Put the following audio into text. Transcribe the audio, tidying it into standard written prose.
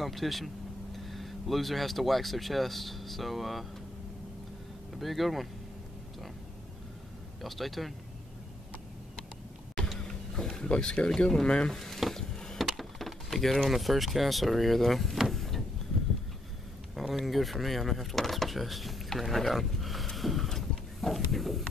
Competition. Loser has to wax their chest, so it'll be a good one. So y'all stay tuned. Blake's got a good one, man. He got it on the first cast over here, though. Not looking good for me. I might have to wax my chest. Come here, I got him.